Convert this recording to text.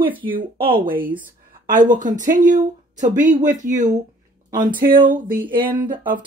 With you always. I will continue to be with you until the end of